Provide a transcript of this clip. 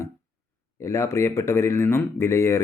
എല്ലാ പ്രിയപ്പെട്ടവരിൽ നിന്നും വിലയേറിയ.